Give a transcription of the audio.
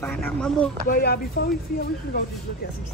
Find out my book. Well, y'all, before we see her, we finna go just look at some.